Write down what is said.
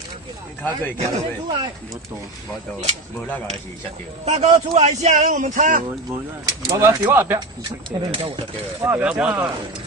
你跤过行落去。出来。无多，无多，无那个是摔著。大哥出来一下，让我们擦。无，无，伫我后壁。那边比较稳。我后壁。